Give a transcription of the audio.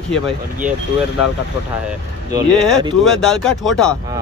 देखिए भाई। और ये तुअर दाल का ठोठा है, जो ये है तुअर दाल का ठोठा।